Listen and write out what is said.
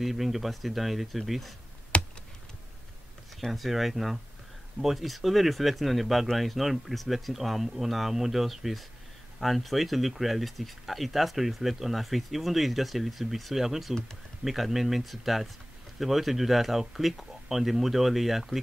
Bring the opacity down a little bit, as you can see right now, but it's only reflecting on the background, it's not reflecting on our model's face. And for it to look realistic, it has to reflect on our face, even though it's just a little bit. So we are going to make amendment to that. So for you to do that, I'll click on the model layer, click.